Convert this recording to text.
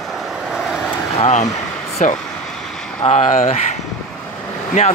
Now